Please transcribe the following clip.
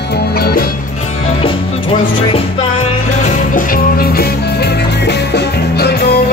12th Street.